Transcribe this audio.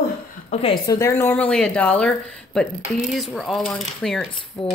Okay, so they're normally $1, but these were all on clearance for